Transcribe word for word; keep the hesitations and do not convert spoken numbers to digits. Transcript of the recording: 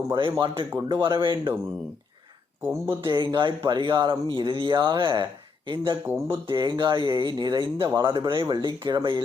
முறை மாற்றிக்கொண்டு வர வேண்டும். கொம்பு தேங்காய் பரிகாரம். இறுதியாக இந்த கொம்பு தேங்காயை நிறைந்த வளர்பிறை வெள்ளிக்கிழமையில்.